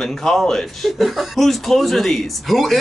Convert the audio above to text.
In college. Whose clothes are these? Who